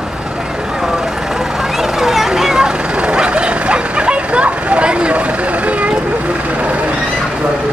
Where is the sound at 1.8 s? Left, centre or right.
Centre; by 5.2 s right.